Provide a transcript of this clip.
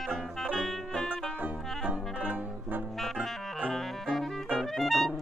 (no speech)